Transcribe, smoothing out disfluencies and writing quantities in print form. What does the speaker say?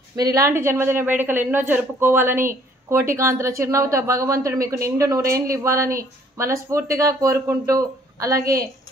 మీరు ఇలాంటి జన్మదిన వేడుకలు ఎన్నో జరుపుకోవాలని, కోటి కాంతుల చిరునవ్వుతో భగవంతుడు మీకు నిండు నూరేండ్లు ఇవ్వాలని మనస్ఫూర్తిగా కోరుకుంటూ, అలాగే.